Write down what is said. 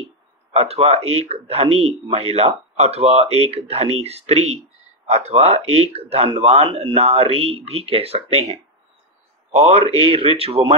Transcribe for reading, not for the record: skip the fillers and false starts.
अथवा एक धनी महिला अथवा एक धनी स्त्री अथवा एक धनवान नारी भी कह सकते हैं। और a rich woman.